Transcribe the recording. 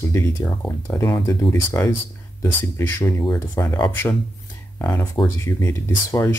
Will delete your account. I don't want to do this, guys. Just simply showing you where to find the option. And of course, if you made it this far, you